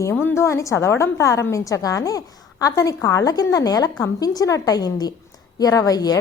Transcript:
ఏముందో అని చదవడం ప్రారంభించగానే అతని కాళ్ల కింద నేల కంపించినట్టయింది. 20 ఏళ్ల.